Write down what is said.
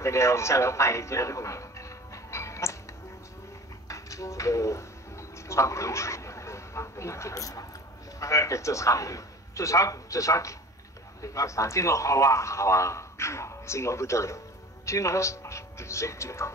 这个逍遥派就是这个川普，这茶这茶股，这茶股，这个好啊，好啊，金融不得了，金融。水。